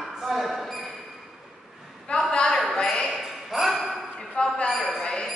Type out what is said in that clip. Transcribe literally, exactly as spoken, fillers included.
Silent. Felt better, right? Huh? It felt better, right?